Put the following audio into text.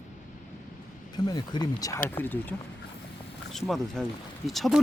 표면에 그림이 잘 그려져 있죠. 수마도 잘. 이 차돌.